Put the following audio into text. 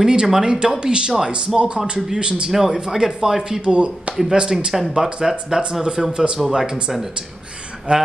We need your money. Don't be shy. Small contributions. You know, if I get 5 people investing $10, that's another film festival that I can send it to.